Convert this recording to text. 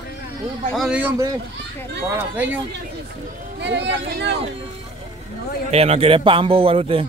Ah, sí, hombre. Para la seño. Ella no quiere pan, bo, usted.